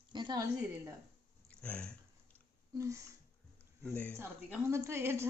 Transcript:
എന്നിട്ട് ആള് ശരിയല്ല. എന്തേ? ഛർദിക്കാൻ വന്നിട്ട്.